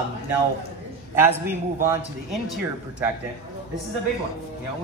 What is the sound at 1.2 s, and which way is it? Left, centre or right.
A man's voice, centre.